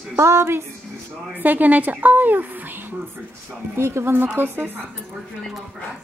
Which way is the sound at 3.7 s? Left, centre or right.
Right.